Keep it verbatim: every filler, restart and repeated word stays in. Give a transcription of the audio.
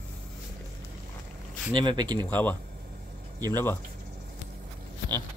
นี่ไม่ไปกินกับเขาป่ะ ยิ้มแล้วป่ะ อะ